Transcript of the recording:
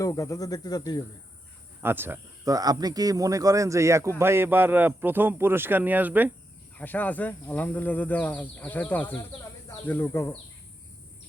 নৌকা তো দেখতে যেতেই হবে। আচ্ছা, তো আপনি কি মনে করেন যে ইয়াকুব ভাই এবার প্রথম পুরস্কার নিয়ে আসবে? আশা আছে, আলহামদুলিল্লাহ, যদি আশায় তো আছে যে নৌকা।